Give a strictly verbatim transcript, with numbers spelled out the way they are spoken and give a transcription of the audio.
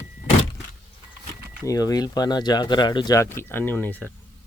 ఇక వీల్పాన, జాకరాడు, జాకి అన్నీ ఉన్నాయి సార్.